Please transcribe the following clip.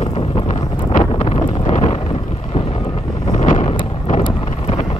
(no speech)